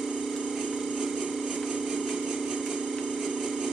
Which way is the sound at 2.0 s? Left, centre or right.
Centre.